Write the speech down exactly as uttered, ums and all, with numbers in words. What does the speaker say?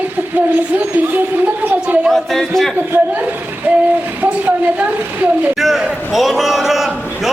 Mektuplarımızı bilgi edinmek amacıyla yazdığımız mektupları e, postaneden gönderiyoruz. Onaran.